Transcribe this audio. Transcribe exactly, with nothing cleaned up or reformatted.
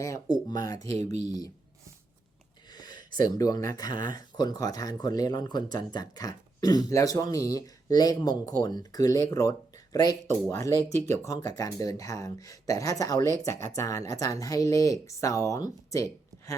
อุมาเทวี เสริมดวงนะคะ คนขอทานคนเล่ร่อนคนจรจัดค่ะ แล้วช่วงนี้เลขมงคลคือเลขรถ เลขตั๋วเลขที่เกี่ยวข้องกับการเดินทาง แต่ถ้าจะเอาเลขจากอาจารย์ อาจารย์ให้เลข สอง เจ็ด